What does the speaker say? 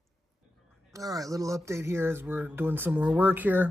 All right, little update here as we're doing some more work here.